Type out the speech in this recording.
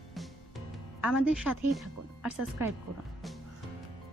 আমাদের সাথেই থাকুন আর সাবস্ক্রাইব করুন।